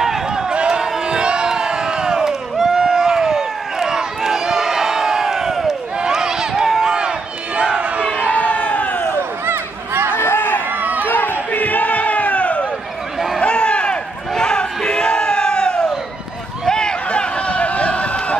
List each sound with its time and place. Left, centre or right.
0.0 s run: centre
0.5 s crowd: right
5.9 s a sound: centre
8.3 s crowd: left
10.1 s a sound: left
10.8 s crowd: right
11.1 s crowd: left
13.4 s run: left
14.3 s crowd: left
16.6 s a sound: centre